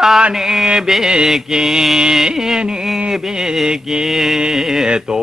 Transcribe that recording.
にびきにびきと。